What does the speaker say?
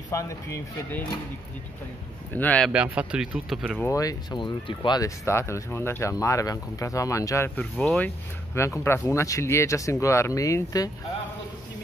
Fan più infedeli di tutta YouTube. Noi abbiamo fatto di tutto per voi, siamo venuti qua d'estate, siamo andati al mare, abbiamo comprato da mangiare per voi, abbiamo comprato una ciliegia singolarmente. Avevamo tutti i